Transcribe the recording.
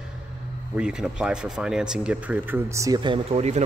where you can apply for financing, get pre-approved, see a payment quote, even